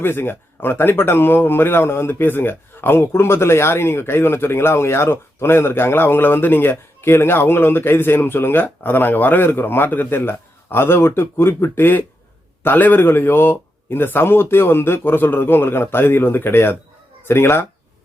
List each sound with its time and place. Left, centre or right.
0.0 s speech: left